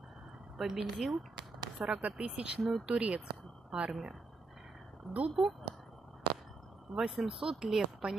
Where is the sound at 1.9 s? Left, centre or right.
Right.